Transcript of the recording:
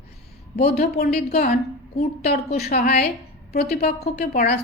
বৌদ্ধ পণ্ডিতগণ কূটতর্ক সহায় প্রতিপক্ষকে পরাস্ত।